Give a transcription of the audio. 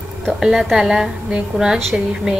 तो अल्लाह ताला ने कुरान शरीफ में।